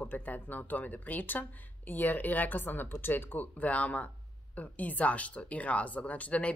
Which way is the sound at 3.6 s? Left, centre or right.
Left.